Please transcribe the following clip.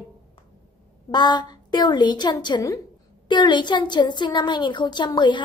3. Tiêu Lý Trăn Chấn. Tiêu Lý Trăn Chấn sinh năm 2012.